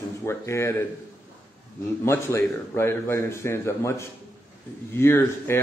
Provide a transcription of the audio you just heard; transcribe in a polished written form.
Were added much later, right? Everybody understands that much years